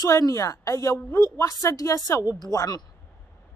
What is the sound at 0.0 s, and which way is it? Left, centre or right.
A woman's voice, left.